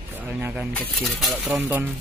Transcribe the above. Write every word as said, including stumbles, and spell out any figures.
Soalnya kan kecil. Kalau tronton.